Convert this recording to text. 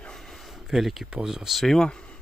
Veliki pozdrav svima.